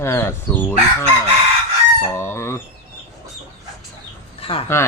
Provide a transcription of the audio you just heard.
50 52 ค่ะ